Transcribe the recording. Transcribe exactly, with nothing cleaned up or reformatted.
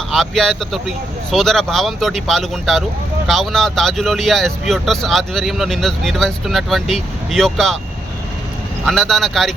ఆప్యాయతతోటి, సోదర భావంతో పాల్గొంటారు. కావున తాజుల్ ఔలియా ఎస్బీఓ ట్రస్ట్ ఆధ్వర్యంలో నిర్వహిస్తున్నటువంటి ఈ యొక్క అన్నదాన కార్యక్రమం.